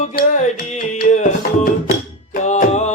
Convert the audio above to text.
ಗಡಿಯನು.